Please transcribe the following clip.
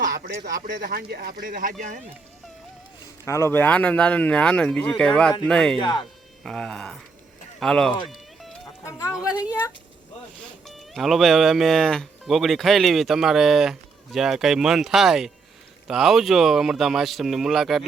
આપણે તો હાજ્યા હે ને. હાલો ભાઈ, આનંદ આનંદ ને આનંદ, બીજી કઈ વાત નહીં. હા, હાલો. હાલો ભાઈ, હવે અમે ગોગડી ખાઈ લેવી. તમારે જ્યાં કઈ મન થાય તો આવજો, અમરધામ આશ્રમની મુલાકાત.